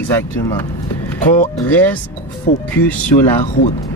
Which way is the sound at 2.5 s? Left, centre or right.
Left.